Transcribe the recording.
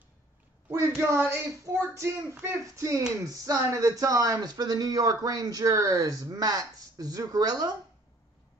We've got a 14-15 sign of the times for the New York Rangers, Mats Zuccarello.